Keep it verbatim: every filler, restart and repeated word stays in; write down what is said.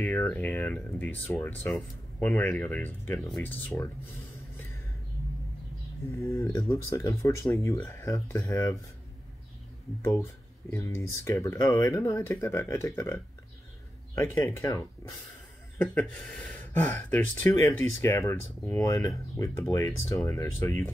And the sword. So one way or the other, he's getting at least a sword. And it looks like, unfortunately, you have to have both in the scabbard. Oh, wait, no, no, I take that back. I take that back. I can't count. There's two empty scabbards, one with the blade still in there, so you